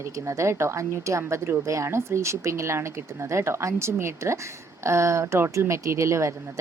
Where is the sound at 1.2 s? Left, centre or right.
Right.